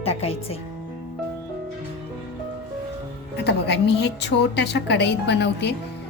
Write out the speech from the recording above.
टाकायचे. आता बघा, मी हे छोट्याशा कढईत बनवते.